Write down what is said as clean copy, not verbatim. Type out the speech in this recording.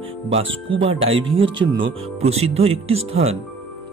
বা স্কুবা ডাইভিংয়ের জন্য প্রসিদ্ধ একটি স্থান।